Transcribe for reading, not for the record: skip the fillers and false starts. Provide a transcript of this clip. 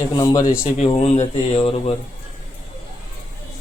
एक number recipe होऊन जाते बरोबर.